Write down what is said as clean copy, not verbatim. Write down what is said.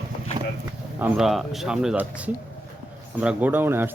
আমরা সামনে যাচ্ছি, আমরা গোডাউনে আসছি।